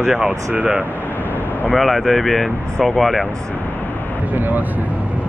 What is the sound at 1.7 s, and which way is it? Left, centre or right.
Speech, centre.